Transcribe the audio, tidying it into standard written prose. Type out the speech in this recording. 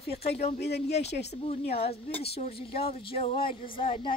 رفیقی لون بیدن یه شش بو نیاز بید شورجلا و جوال و زانا.